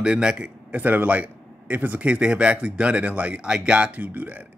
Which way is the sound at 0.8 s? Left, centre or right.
Right.